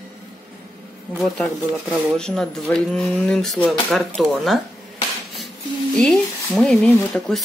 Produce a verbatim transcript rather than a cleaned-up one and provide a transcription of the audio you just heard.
Вот так было проложено двойным слоем картона. И мы имеем вот такой.